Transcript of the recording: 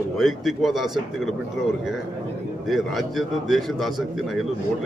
ವೈಯಕ್ತಿಕವಾದ ಆಸಕ್ತಿಗಳು ಬಿಟ್ಟರೆ ಅವ್ರಿಗೆ ರಾಜ್ಯದ, ದೇಶದ ಆಸಕ್ತಿನ ಎಲ್ಲೂ ನೋಡಲೇ.